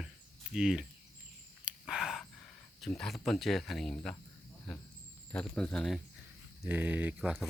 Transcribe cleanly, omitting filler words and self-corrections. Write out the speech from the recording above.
2일. 지금 다섯 번째 산행입니다. 다섯 번 산행 이렇게 와서.